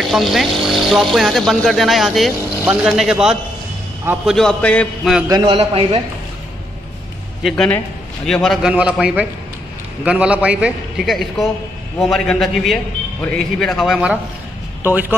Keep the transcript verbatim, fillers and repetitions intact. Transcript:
Pump में, तो आपको यहाँ से बंद कर देना है। यहाँ से बंद करने के बाद आपको जो आपका ये गन वाला पाइप है, ये गन है, ये हमारा गन वाला पाइप है, गन वाला पाइप है, ठीक है। इसको वो हमारी गन रखी हुई है और ए सी भी रखा हुआ है हमारा, तो इसको।